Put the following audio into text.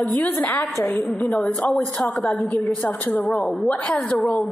You as an actor, you know, there's always talk about you give yourself to the role. What has the role